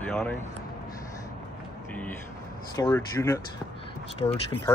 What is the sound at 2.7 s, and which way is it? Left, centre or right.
Speech, centre.